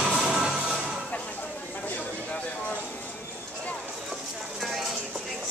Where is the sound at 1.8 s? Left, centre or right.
Left.